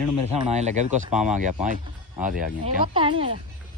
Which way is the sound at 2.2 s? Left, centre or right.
Right.